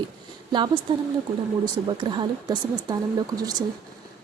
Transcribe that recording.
లాభస్థానంలో కూడా 3 శుభగ్రహాలు, దశమ స్థానంలో కుజుడు.